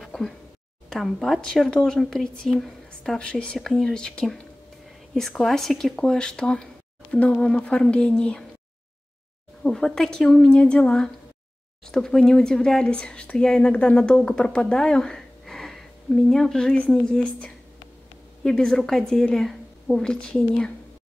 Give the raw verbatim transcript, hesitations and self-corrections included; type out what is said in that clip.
Там Батчер должен прийти, оставшиеся книжечки. Из классики кое-что в новом оформлении. Вот такие у меня дела. Чтоб вы не удивлялись, что я иногда надолго пропадаю, у меня в жизни есть и без рукоделия увлечения.